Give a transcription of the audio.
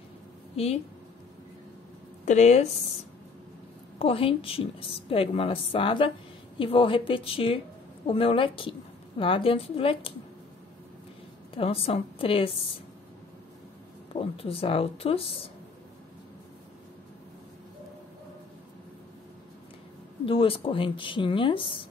E 3 correntinhas. Pego uma laçada e vou repetir o meu lequinho, lá dentro do lequinho. Então, são 3 pontos altos, duas correntinhas.